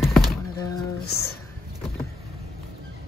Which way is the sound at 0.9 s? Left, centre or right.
Left.